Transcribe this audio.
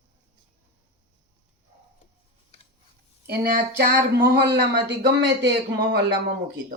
એને આ ચાર મહોલ્લામાંથી ગમે તે એક મહોલ્લામાં મૂકી દો.